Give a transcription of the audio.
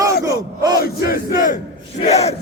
Wrogom ojczyzny! Śmierć!